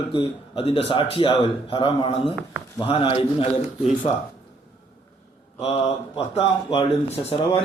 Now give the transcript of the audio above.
അതിന്റെ സാക്ഷിയാവൽ ഹറാമാണെന്ന് മഹാനായ ഇബ്നു ഹജർ തുഹ്ഫ 10-ാം വാള്യം സർവാനി.